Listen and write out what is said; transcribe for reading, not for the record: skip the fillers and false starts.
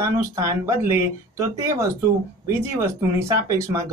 પોતાનું સ્થાન બદલે તો તે વસ્તુ બીજી વસ્તુની સાપેક્ષમાં.